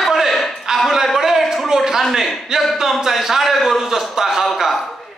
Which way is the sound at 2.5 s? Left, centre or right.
Centre.